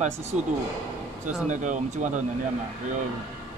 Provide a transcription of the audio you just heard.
是速度，这是那个我们激光头能量嘛，还有。